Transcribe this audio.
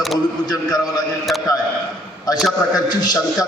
भूमिपूजन करावं लागेल का काय, अशा प्रकारची शंका.